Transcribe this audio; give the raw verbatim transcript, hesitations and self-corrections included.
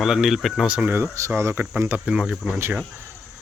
మళ్ళీ నీళ్ళు పెట్టిన అవసరం లేదు. సో అదొకటి పని తప్పింది మాకు ఇప్పుడు మంచిగా.